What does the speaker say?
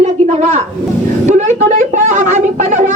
Ginawa. Tuloy-tuloy po ang aming panawagan.